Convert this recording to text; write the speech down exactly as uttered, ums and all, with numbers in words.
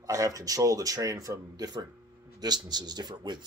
I have control of the train from different distances, different widths.